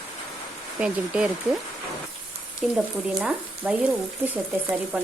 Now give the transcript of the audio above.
பேஞ்சிக்கிட்டே இருக்குது. இந்த புதினா வயிறு உப்புசத்தை சரி.